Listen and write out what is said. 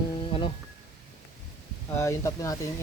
Ano, yung tatlo natin.